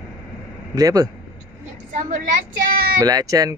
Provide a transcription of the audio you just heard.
Beli apa? Sambal belacan. Belacan.